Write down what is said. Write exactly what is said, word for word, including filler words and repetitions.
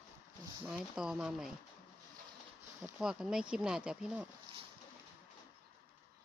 ไม้ตอมาใหม่ แล้วพ้อกันใหม่คลิปหน้าจ้ะพี่น้อง